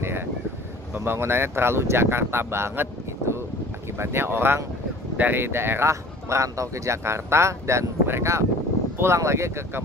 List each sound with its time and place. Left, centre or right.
0.0 s vehicle: right
0.9 s speech: right
5.9 s speech: right